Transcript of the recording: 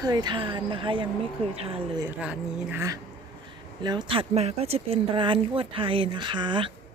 เคยทานนะคะ ยังไม่เคยทานเลยร้านนี้นะคะ แล้วถัดมาก็จะเป็นร้านนวดไทยนะคะ